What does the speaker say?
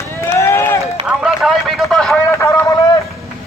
আমরা চাই বিগত স্বৈরাচার আমলে।